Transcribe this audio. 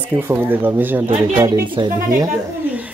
Asking for the permission to record inside here.